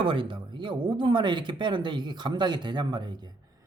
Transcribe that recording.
버린다고. 이게 5분 만에 이렇게 빼는데 이게 감당이 되냔 말이야, 이게.